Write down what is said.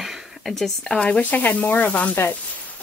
I wish I had more of them, but